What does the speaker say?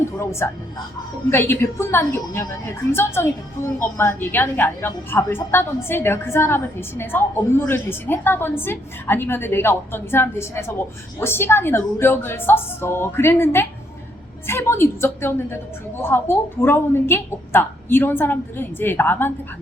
돌아오지 않는다. 그러니까 이게 베푼다는 게 뭐냐면은 금전적인 베푸는 것만 얘기하는 게 아니라 뭐 밥을 샀다든지 내가 그 사람을 대신해서 업무를 대신했다든지 아니면은 내가 어떤 이 사람 대신해서 뭐 시간이나 노력을 썼어. 그랬는데 세 번이 누적되었는데도 불구하고 돌아오는 게 없다. 이런 사람들은 이제 남한테 받는